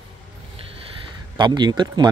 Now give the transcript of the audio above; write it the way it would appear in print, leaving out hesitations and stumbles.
Tổng diện tích của mình.